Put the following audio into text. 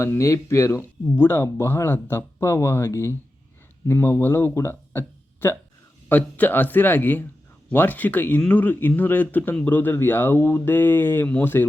Napier ಬುಡ ಬಹಳ ದಪ್ಪವಾಗಿ, ನಿಮ್ಮ ಹೊಲವು ಕೂಡ ಹಚ್ಚ ಹಚ್ಚ ಹಸಿರಾಗಿ ವಾರ್ಷಿಕ 200-250 ಟನ್ ಬರೋದ್ರಲ್ಲಿ ಯಾವುದೇ ಮೋಸ.